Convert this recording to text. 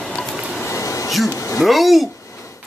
You know?